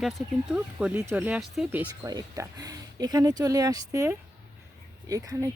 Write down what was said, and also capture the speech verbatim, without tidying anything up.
গাছে কিন্তু কলি চলে আসছে বেশ কয়েকটা, এখানে চলে আসছে, এখানে।